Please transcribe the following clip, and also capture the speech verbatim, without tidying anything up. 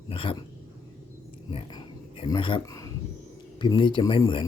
นะครับ เนี่ยเห็นไหมครับ พิมพ์นี้จะไม่เหมือน